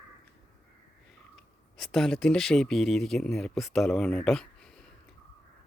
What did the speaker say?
സ്ഥലത്തിന്റെ ഷേപ്പ് ഈ രീതിക്ക് നിരപ്പ് സ്ഥലമാണ് കേട്ടോ.